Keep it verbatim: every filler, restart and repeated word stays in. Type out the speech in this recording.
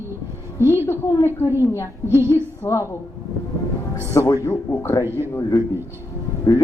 Її духовне коріння, її славу. Свою Україну любіть.